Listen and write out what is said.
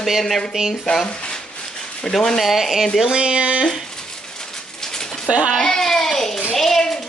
Bed and everything, so we're doing that. And Dylan, say hi. Hey, everybody.